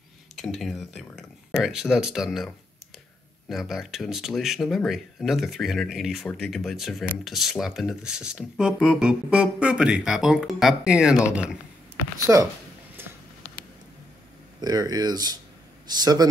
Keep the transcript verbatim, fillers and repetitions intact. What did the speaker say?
container that they were in. All right, so that's done now. Now back to installation of memory. Another three hundred eighty-four gigabytes of RAM to slap into the system. Boop, boop, boop, boop, boopity, bonk, and all done. So there is seven.